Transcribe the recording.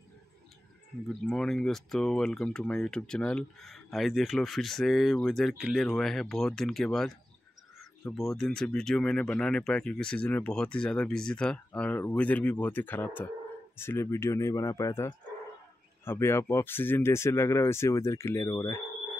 Good morning दोस्तों, welcome to my YouTube channel. आज देख लो फिर से वेदर क्लियर हुआ है बहुत दिन के बाद। तो बहुत दिन से वीडियो मैंने बना नहीं पाया क्योंकि सीजन में बहुत ही ज़्यादा बिजी था और वेदर भी बहुत ही ख़राब था, इसलिए वीडियो नहीं बना पाया था। अभी आप ऑफ सीजन जैसे लग रहा है वैसे वेदर क्लियर हो रहा है।